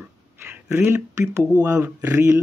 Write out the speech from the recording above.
Real people who have real.